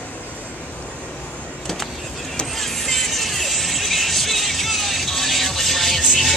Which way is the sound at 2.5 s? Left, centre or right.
Centre.